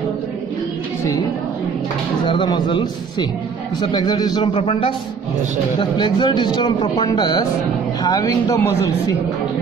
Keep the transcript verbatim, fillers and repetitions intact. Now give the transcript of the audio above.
See, these are the muscles. See, this is a flexor digitorum profundus. Yes, sir. The flexor digitorum profundus having the muscles. See.